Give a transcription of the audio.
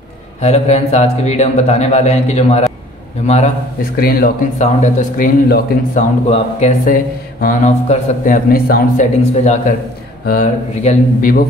Hello friends, आज की video हम बताने वाले हैं कि जो हमारा screen locking sound है, तो screen locking sound को आप कैसे ऑन ऑफ कर सकते हैं अपनी साउंड सेटिंग्स पे जाकर। Real Vivo.